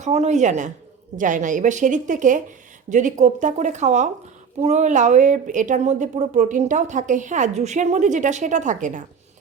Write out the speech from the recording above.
খাওয়ানোই যায় না। এবার সেদিক থেকে যদি কোপ্তা করে খাওয়াও, পুরো লাউয়ের এটার মধ্যে পুরো প্রোটিনটাও থাকে। হ্যাঁ, জুসের মধ্যে যেটা সেটা থাকে না।